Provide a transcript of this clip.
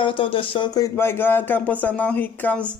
Out of the circuit by Gaia Campos, and now he comes.